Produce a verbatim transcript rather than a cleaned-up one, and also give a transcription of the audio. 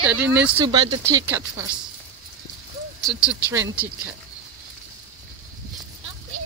Daddy needs to buy the ticket first. To, to train ticket.